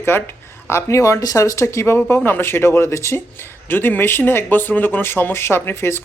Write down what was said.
Card. আপনি warranty সার্ভিসটা কীভাবে পাবেন আমরা সেটাও বলে দিচ্ছি। যদি মেশিনে এক বছরের মধ্যে কোনো সমস্যা আপনি ফেস